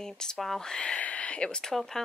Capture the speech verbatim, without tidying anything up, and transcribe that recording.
As well. It was twelve pounds.